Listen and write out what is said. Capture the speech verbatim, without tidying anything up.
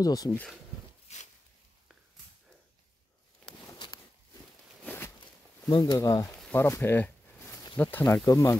좋습니다. 뭔가가 발 앞에 나타날 것만.